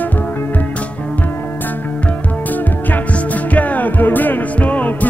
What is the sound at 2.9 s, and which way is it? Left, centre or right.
Music, left.